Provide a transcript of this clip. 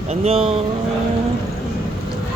안녕.